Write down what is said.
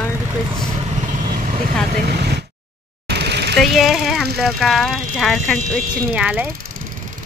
कुछ दिखाते हैं। तो ये है हम लोग का झारखंड उच्च न्यायालय।